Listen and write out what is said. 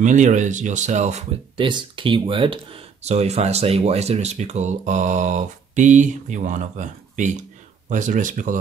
Familiarize yourself with this keyword. So if I say, what is the reciprocal of B? B1 over B. What is the reciprocal